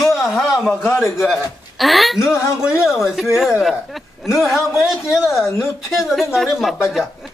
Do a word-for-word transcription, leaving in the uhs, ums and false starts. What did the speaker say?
侬还没讲那个，侬韩国月我学了，侬韩国月了，侬推着你俺的没白讲。